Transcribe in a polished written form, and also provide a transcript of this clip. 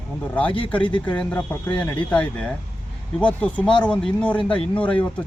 ಒಂದು ರಾಗಿ ಖರೀದಿ ಕೇಂದ್ರ ಪ್ರಕ್ರಿಯೆ ನಡೀತಾ ಇದೆ. ಇವತ್ತು ಸುಮಾರು ಒಂದು 200ರಿಂದ 250.